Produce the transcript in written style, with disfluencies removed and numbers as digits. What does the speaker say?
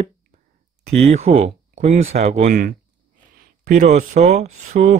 디후 군사군. 비로소.